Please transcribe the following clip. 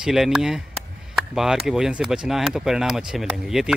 अच्छी लेनी है, बाहर के भोजन से बचना है तो परिणाम अच्छे मिलेंगे। ये।